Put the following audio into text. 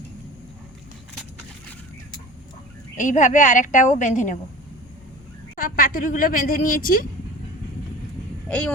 এইভাবে আরেকটাও বেঁধে নেব। সব পাতুরিগুলো বেঁধে নিয়েছি। এই।